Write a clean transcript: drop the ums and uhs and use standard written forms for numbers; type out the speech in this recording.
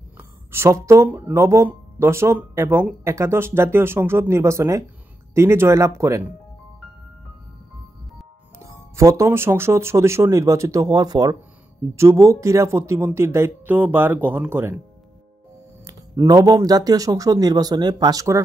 সপ্তম, নবম, দশম এবং একাদশ জাতীয় সংসদ নির্বাচনে তিনি জয়লাভ করেন। প্রথম সংসদ সদস্য নির্বাচিত হওয়ার পর যুব ক্রীড়া প্রতিমন্ত্রীর দায়িত্বভার গ্রহণ করেন। নবম জাতীয় সংসদ নির্বাচনে পাশ করার।